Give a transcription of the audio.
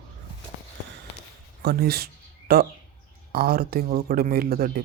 ಕನಿಷ್ಠ 6 ತಿಂಗಳು ಕಡಿಮೆ ಇಲ್ಲದ.